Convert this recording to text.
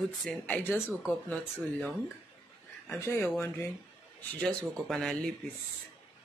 I just woke up not too long. I'm sure you're wondering, she just woke up and her lip is.